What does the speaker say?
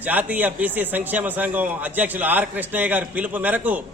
జాతీయ బీసీ సంక్షేమ సంఘం అధ్యక్షులు are Krishnaiah గారి పిలుపు మేరకు.